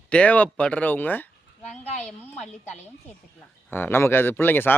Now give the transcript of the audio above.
தேவைப்படுறவங்க வெங்காயமும் மல்லித்தழையும் சேர்த்துக்கலாம். நமக்கு அது பிள்ளைங்க.